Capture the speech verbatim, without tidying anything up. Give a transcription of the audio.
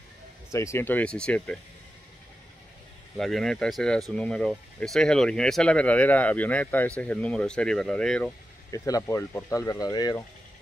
seiscientos diecisiete. La avioneta, ese era su número. Ese es el original, esa es la verdadera avioneta, ese es el número de serie verdadero. Este es la, el portal verdadero.